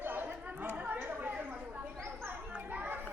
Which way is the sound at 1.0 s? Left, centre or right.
Right.